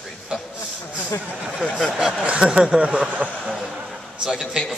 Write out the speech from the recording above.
Screen. So I can paint with.